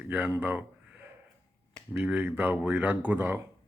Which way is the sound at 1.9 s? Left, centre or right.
Right.